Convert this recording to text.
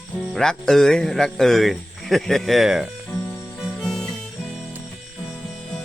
รักเอ๋ยรักเอ๋ย